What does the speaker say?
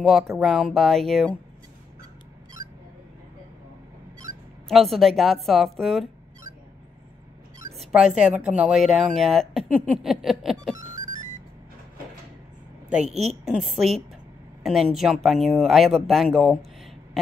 Walk around by you. Oh, so they got soft food? Surprised they haven't come to lay down yet. They eat and sleep and then jump on you. I have a Bengal.